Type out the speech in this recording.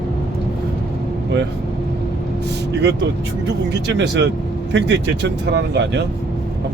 뭐야? 이것도 충주 분기점에서 평택 제천 타라는 거 아니야?